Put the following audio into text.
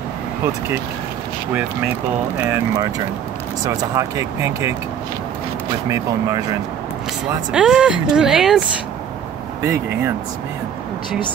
Hotteok with maple and margarine. So it's a hot cake pancake with maple and margarine. There's lots of huge ants. Big ants, man. Juicy.